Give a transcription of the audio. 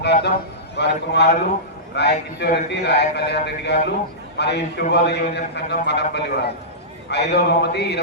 వారి కుమారులు రాయ కిషోర్ రెడ్డి, రాయ కళ్యాణ్ రెడ్డి గారు మరియు శుభోదయ యువజన సంఘం మఠంపల్లి వారు. ఐదవ బహుమతి.